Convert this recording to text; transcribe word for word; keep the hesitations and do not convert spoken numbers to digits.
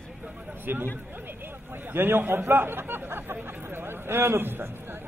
C'est bon. Gagnant en plat et un obstacle.